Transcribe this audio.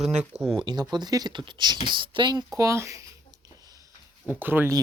Курнику і на подвір'ї тут чистенько. У кролів.